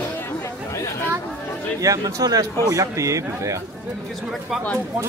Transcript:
Ja, men så lad os prøve at jagte det æble der. Det skulle da ikke bare gå rundt.